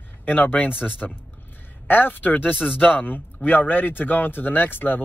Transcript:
in our brain system. After this is done, we are ready to go into the next level.